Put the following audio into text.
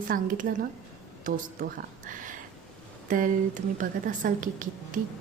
सांगितलं ना, तोच तो हा. तर तुम्ही बघत असाल की किती.